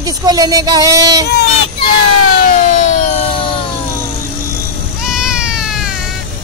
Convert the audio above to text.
किसको लेने का है?